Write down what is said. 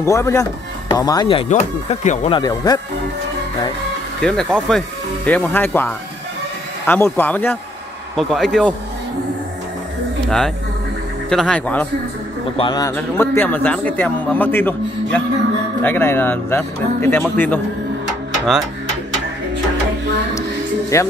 Gỗ em nhá, thoải mái nhảy nhót các kiểu con là đều hết. Đấy, tiếng này có phê. Thì em có hai quả, à một quả mất nhá, một quả XTO. Đấy, chắc là hai quả thôi. Một quả là nó mất tem mà dán cái tem Martin thôi nhá. Đấy, cái này là dán cái tem Martin thôi. Đấy. Em.